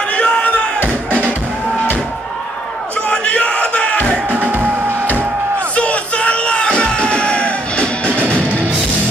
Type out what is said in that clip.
The army! Join the army! The suicidal army!